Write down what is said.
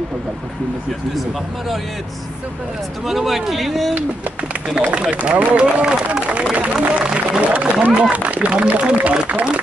Einfach schön, dass ihr Ja, das machen wir doch jetzt. Super. Jetzt tun wir nochmal klingeln. Genau, vielleicht. Wir haben noch einen Beitrag.